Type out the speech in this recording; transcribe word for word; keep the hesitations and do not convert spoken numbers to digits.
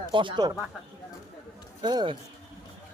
কষ্ট। হ্যাঁ।